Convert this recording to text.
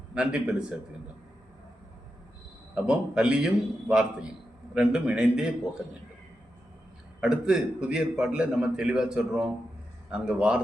நன்றி பலி செலுத்துகின்றோம். அப்போ பலியும் வார்த்தையும் ரெண்டும் இணைந்தே போக வேண்டும். அடுத்து புதிய ஏற்பாட்டில் நம்ம தெளிவாக சொல்கிறோம், அங்கே.